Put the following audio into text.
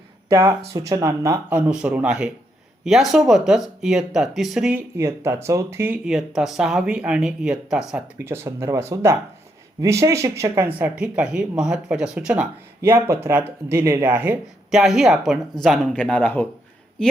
त्या सूचनांना अनुसरून आहे. यासोबतच इयत्ता तिसरी, इयत्ता चौथी, इयत्ता सहावी आणि इयत्ता सातवीच्या संदर्भात सुद्धा विषय शिक्षकांसाठी काही महत्त्वाच्या सूचना या पत्रात दिलेल्या आहे, त्याही आपण जाणून घेणार आहोत.